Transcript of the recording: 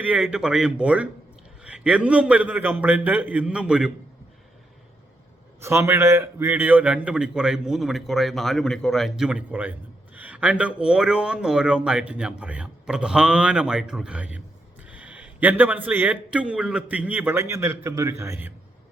ആയിട്ട് പറയുമ്പോൾ എന്നും വരുന്നൊരു കംപ്ലൈൻറ്റ് ഇന്നും വരും. സ്വാമിയുടെ വീഡിയോ 2 മണിക്കൂറായി, 3 മണിക്കൂറായി, 4 മണിക്കൂറായി, 5 മണിക്കൂറായി എന്ന്. അതുകൊണ്ട് ഓരോന്നോരോന്നായിട്ട് ഞാൻ പറയാം. പ്രധാനമായിട്ടുള്ള കാര്യം, എന്റെ മനസ്സിൽ ഏറ്റവും കൂടുതൽ തിങ്ങി വിളങ്ങി നിൽക്കുന്നൊരു കാര്യം.